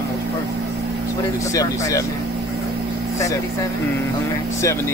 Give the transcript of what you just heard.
Almost perfect. What is the 77? Perfection? 77? Mm-hmm. Okay. 70.